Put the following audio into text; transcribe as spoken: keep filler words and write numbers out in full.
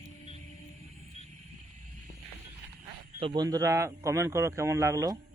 তো বন্ধুরা, কমেন্ট করো কেমন লাগলো।